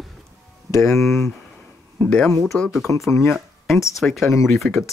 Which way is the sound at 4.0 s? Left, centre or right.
Centre.